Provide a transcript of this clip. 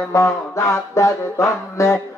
মুজাদ্দিদ তুমি।